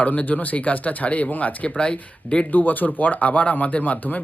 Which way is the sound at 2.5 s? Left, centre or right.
Left.